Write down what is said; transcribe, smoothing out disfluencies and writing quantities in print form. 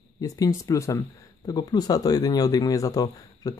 Jest 5 z plusem. Tego plusa to jedynie odejmuję za to, że